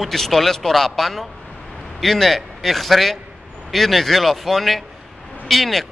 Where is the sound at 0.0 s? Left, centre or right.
Centre.